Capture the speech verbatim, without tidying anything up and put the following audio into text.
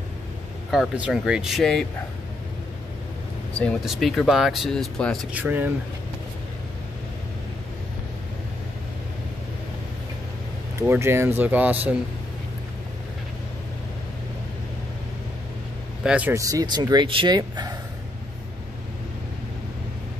Carpets are in great shape. Same with the speaker boxes, plastic trim. Door jambs look awesome. Passenger seats in great shape.